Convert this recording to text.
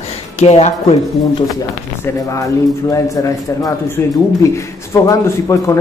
Che a quel punto si alza e se ne va. L'influencer ha esternato i suoi dubbi, sfogandosi poi con